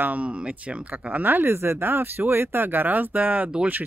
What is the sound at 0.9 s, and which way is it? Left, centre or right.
Speech, right.